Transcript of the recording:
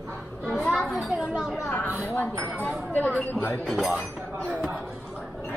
我要吃这个肉肉。好，没问题，没问题。这个就是排骨啊。